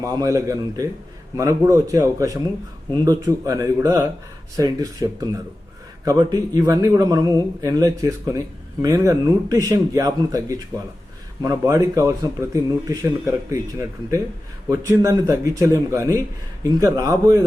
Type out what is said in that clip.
మామయ్యలకు కానీ ఉంటే మనకు కూడా వచ్చే అవకాశము ఉండొచ్చు అనేది కూడా సైంటిస్ట్ చెప్తున్నారు. కాబట్టి ఇవన్నీ కూడా మనము ఎనలైజ్ చేసుకొని మెయిన్గా న్యూట్రిషన్ గ్యాప్ను తగ్గించుకోవాలి. మన బాడీకి కావాల్సిన ప్రతి న్యూట్రిషన్ కరెక్ట్ ఇచ్చినట్టుంటే వచ్చిన దాన్ని తగ్గించలేము, కానీ ఇంకా రాబోయే.